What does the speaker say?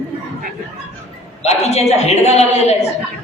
बाकीच्या हेडगा लागलेला आहे.